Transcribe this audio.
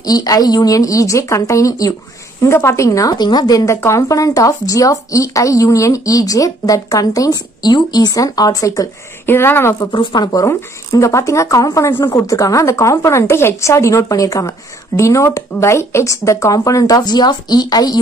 EI union EJ containing U. இங்க பாத்தீங்கன்னா then the component of G of EI union EJ that contains U is an odd cycle. இதெல்லாம் நம்ம இப்ப proof பண்ண போறோம். இங்க பாத்தீங்கன்னா காம்போனன்ட்னு கொடுத்திருக்காங்க. அந்த காம்போனன்ட் H ஆ denote பண்ணிருக்காங்க. Denote by H the component of G of EI.